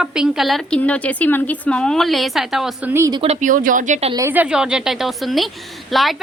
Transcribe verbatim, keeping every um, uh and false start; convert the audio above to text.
Pink colour కింద వచ్చేసి మనకి స్మాల్ లేస్ అయితే వస్తుంది. ఇది కూడా pure georgette, laser georgette అయితే వస్తుంది. లైట్.